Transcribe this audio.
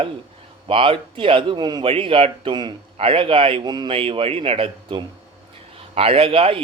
வாழ்த்தி அதுவும் வழிகாட்டும், அழகாய் உன்னை வழி நடத்தும். அழகாய்.